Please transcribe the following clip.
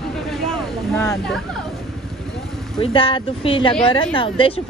Nada. Cuidado, filha, agora não. Deixa o